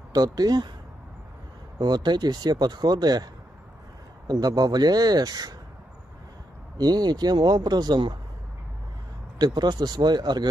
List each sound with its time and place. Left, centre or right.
0.1 s speech: right
1.8 s speech: right
4.3 s speech: right
6.8 s speech: right
9.4 s speech: right